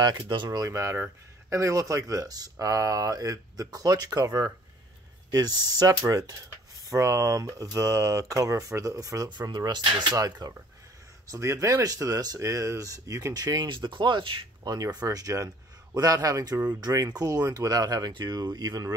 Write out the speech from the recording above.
It doesn't really matter. And they look like this. The clutch cover is separate from the cover from the rest of the side cover. So the advantage to this is you can change the clutch on your first gen without having to drain coolant, without having to even